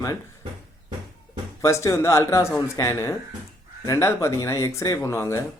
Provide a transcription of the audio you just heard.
First வந்து ultrasound scan, ரெண்டாவது பார்த்தீங்கன்னா எக்ஸ்ரே பண்ணுவாங்க.